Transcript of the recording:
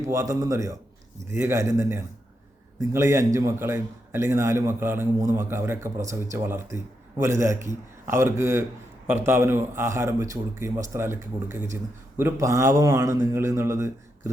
പോകാത്തതെന്തെന്നറിയോ? ഇതേ കാര്യം തന്നെയാണ്. നിങ്ങളീ 5 മക്കളെയും അല്ലെങ്കിൽ 4 മക്കളാണെങ്കിൽ 3 മക്കൾ അവരൊക്കെ പ്രസവിച്ച് വളർത്തി വലുതാക്കി അവർക്ക് ഭർത്താവിന് ആഹാരം വെച്ച് കൊടുക്കുകയും വസ്ത്രം അലക്കി കൊടുക്കുകയൊക്കെ ചെയ്യുന്ന ഒരു പാപമാണ് നിങ്ങൾ എന്നുള്ളത്.